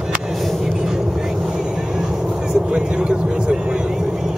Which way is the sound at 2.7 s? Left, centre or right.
Right.